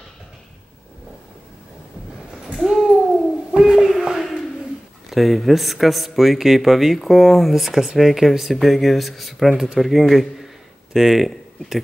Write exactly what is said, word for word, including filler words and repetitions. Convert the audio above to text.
Tai viskas puikiai pavyko, viskas veikia, visi bėgiai, viskas supranti tvarkingai. Tai tik.